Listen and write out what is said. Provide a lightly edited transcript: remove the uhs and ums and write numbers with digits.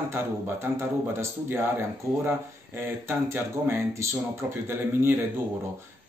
Tanta roba, tanta roba da studiare ancora, tanti argomenti, sono proprio delle miniere d'oro.